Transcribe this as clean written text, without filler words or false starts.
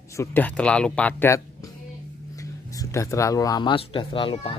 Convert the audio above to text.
Sudah terlalu padat, sudah terlalu lama, sudah terlalu padat.